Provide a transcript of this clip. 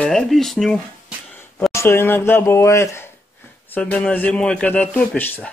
Объясню. Потому что иногда бывает, особенно зимой, когда топишься.